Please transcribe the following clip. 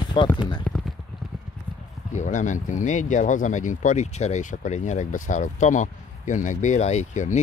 Fatime. Jó, lementünk négyel, hazamegyünk Parikcsere, és akkor én nyeregbe szállok Tama, jönnek Béláék, jön.